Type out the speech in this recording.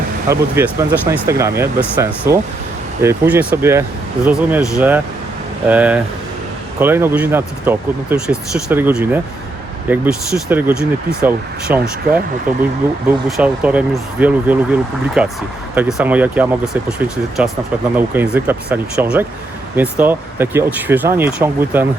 Albo dwie spędzasz na Instagramie bez sensu. Później sobie zrozumiesz, że kolejną godzinę na TikToku, no to już jest 3-4 godziny. Jakbyś 3-4 godziny pisał książkę, no to byłbyś autorem już wielu, wielu, wielu publikacji. Takie samo jak ja mogę sobie poświęcić czas na przykład na naukę języka, pisanie książek, więc to takie odświeżanie i ciągły ten